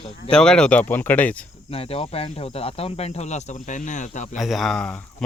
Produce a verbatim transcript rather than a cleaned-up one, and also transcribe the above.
तेव्हा काय ठेवतो आपण? कढईच? नाही, तेव्हा पॅन ठेवतात. आता पण पॅन ठेवला असता, पण पॅन नाही आता आपल्या. अच्छा, हां.